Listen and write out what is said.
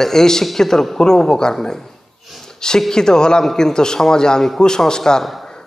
এই শিক্ষিতর কোনো উপকার নেই। শিক্ষিত হলাম কিন্তু সমাজে আমি কুসংস্কার।